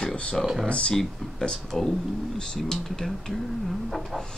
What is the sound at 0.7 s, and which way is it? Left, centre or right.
Speech, left.